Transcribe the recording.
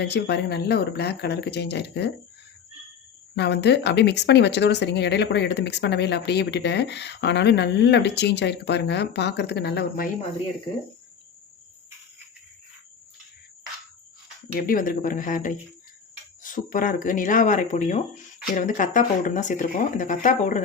இருந்துச்சு. பாருங்கள், நல்ல ஒரு பிளாக் கலருக்கு சேஞ்ச் ஆயிருக்கு. நான் வந்து அப்படியே மிக்ஸ் பண்ணி வச்சதோடு சரிங்க, இடையில கூட எடுத்து மிக்ஸ் பண்ணவே இல்லை, அப்படியே விட்டுட்டேன். ஆனாலும் நல்லா அப்படியே சேஞ்ச் ஆயிருக்கு பாருங்கள். பார்க்குறதுக்கு நல்ல ஒரு மை மாதிரியே இருக்குது. எப்படி வந்திருக்கு பாருங்கள், ஹேர் டை சூப்பராக இருக்குது. நிலாவாரை பொடியும் இதில் வந்து கத்தா பவுடர் தான் சேர்த்துருக்கோம். இந்த கத்தா பவுடர்.